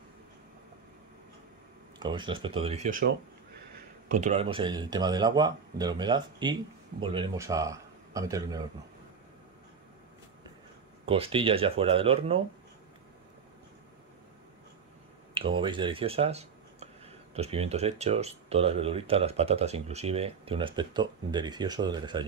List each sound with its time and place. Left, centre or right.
2.0 s speech: centre
11.1 s speech: centre
15.3 s speech: centre